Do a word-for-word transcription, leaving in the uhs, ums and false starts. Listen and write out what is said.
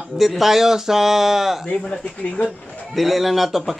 Update tayo sa Di mo natiklingon. Dili lang nato.